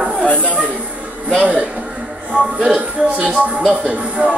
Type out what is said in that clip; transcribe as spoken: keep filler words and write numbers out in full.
All right, now hit it. Now hit it. Hit it. See, it's nothing.